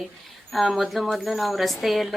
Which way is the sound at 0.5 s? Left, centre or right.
Centre.